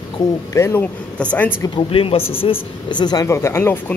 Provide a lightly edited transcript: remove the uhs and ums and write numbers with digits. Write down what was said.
Picobello. Das einzige Problem, was es ist, es ist einfach der Anlauf.